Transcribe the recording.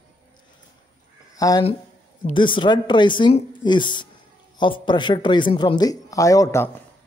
And this red tracing is of pressure tracing from the aorta.